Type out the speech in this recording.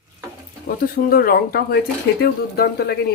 কত সুন্দর রংটা হয়েছে, খেতেও দুর্দান্ত লাগে।